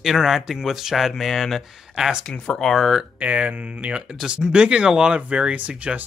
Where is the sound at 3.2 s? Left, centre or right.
Right.